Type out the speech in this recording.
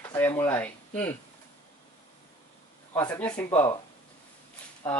Saya mulai. Konsepnya simple.